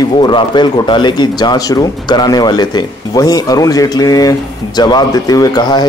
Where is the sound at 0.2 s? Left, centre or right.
Centre.